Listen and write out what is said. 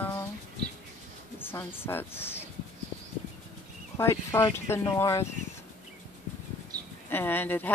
The sun sets quite far to the north, and it